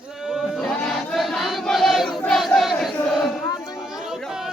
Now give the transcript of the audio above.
सोन्याचं नांगोल रुपयाचं कसं.